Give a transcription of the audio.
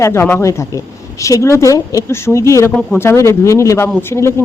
জমা হয়ে থাকে, সেগুলোতে একটু সুই দিয়ে এরকম খোঁচা মেরে ধুয়ে নিলে বা মুছে নিলে।